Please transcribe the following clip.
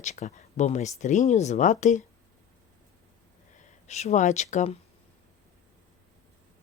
Бо майстриню звати Швачка.